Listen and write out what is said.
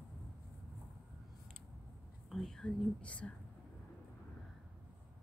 Ayan yung isa.